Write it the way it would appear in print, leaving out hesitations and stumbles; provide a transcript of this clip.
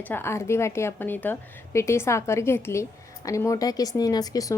अर्धी वाटी आपण इथं पिठी साखर घेतली आणि मोठ्या किसणीनंच किसून.